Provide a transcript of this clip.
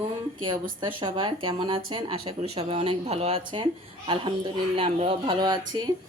কি অবস্থা সবার, কেমন আছেন? আশা করি সবাই অনেক ভালো আছেন। আলহামদুলিল্লাহ আমরাও ভালো আছি।